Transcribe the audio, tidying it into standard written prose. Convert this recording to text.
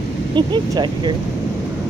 Tiger.